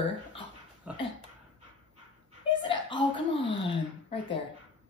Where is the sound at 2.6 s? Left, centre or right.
Centre.